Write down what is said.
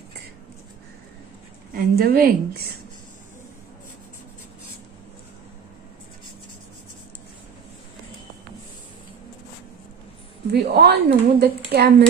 And the wings. We all know that camel.